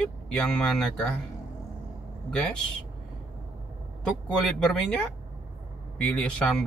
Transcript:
Yang manakah guys? Untuk kulit berminyak, pilih sunblock.